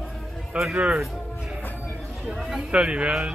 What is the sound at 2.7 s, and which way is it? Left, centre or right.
Speech, centre.